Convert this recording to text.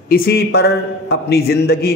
इसी पर अपनी ज़िंदगी।